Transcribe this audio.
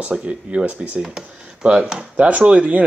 Like USB-C. But that's really the unit.